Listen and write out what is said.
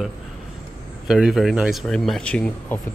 Very, very nice, very matching of